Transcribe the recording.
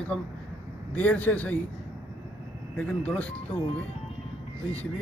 कम देर से सही लेकिन दुरुस्त तो हो गए। तो इसलिए।